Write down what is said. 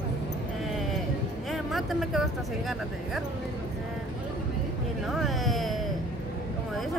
En ese mate me quedo hasta sin ganas de llegar. Y no, como dicen,